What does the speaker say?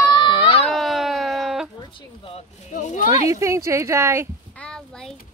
Whoa. What do you think, JJ? I like.